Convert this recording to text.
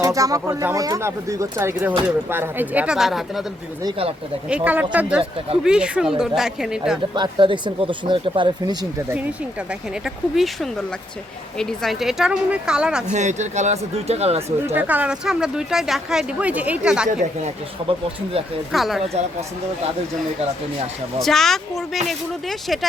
জামা করলে জামার জন্য আপনি 2 গজ 4 গিরে হলে হবে পার হাতে। এটা পার হাতে না দিলে 2 গজ। এই কালারটা দেখেন, এই কালারটা জাস্ট খুবই সুন্দর দেখেন এটা। আর এটা পাড়টা দেখছেন কত সুন্দর একটা পাড়ের ফিনিশিংটা দেখেন। ফিনিশিংটা দেখেন, এটা খুবই সুন্দর লাগছে এই ডিজাইনটা। এটারও মনে হয় কালার আছে। হ্যাঁ, এটার কালার আছে, দুইটা কালার আছে। দুইটা কালার আছে, আমরা দুইটাই দেখাই দিব। এই যে এইটা দেখেন, দেখেন একটা সবার পছন্দের একটা কালার, যারা পছন্দ করে তাদের জন্য এই কালারটা নিয়ে আসা। যা করবেন এগুলো দিয়ে সেটা।